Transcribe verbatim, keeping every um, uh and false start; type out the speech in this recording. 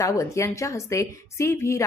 सावंत यांच्या हस्ते C V.